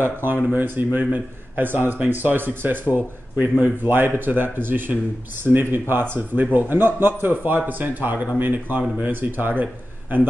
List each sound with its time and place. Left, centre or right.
0.0 s speech: right
3.3 s speech: right
3.9 s speech: right